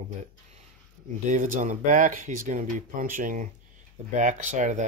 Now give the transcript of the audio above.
Bit. And David's on the back. He's going to be punching the back side of that.